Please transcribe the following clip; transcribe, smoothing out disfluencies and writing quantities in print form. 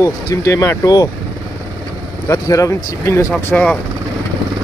चिम्टे माटो जतिखेर पनि चिप्लिन सक्छ।